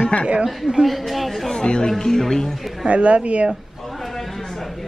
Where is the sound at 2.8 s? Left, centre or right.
Right.